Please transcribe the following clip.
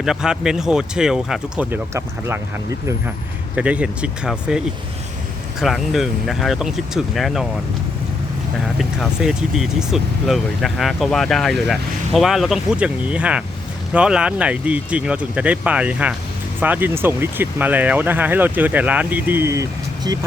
อพาร์ตเมนต์ hotel ค่ะทุกคนเดี๋ยวเรากลับมาหันหลังหันนิดนึงค่ะ จะได้เห็นชิคคาเฟ่อีก ครั้งหนึ่งนะฮะจะต้องคิดถึงแน่นอน นะฮะเป็นคาเฟ่ที่ดีที่สุดเลยนะฮะก็ว่าได้เลยแหละ เพราะว่าเราต้องพูดอย่างนี้ค่ะ เพราะร้านไหนดีจริงเราถึงจะได้ไปค่ะ ฟ้าดินส่งลิขิตมาแล้วนะฮะให้เราเจอแต่ร้านดีๆ ที่